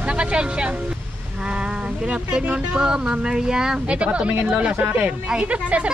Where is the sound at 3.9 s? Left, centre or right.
Right.